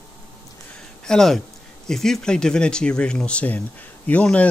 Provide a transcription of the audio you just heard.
Hello, if you've played Divinity Original Sin, you'll know